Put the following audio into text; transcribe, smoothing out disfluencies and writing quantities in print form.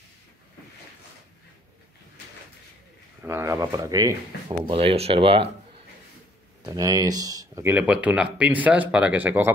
Van a grabar por aquí, como podéis observar, tenéis aquí le he puesto unas pinzas para que se coja.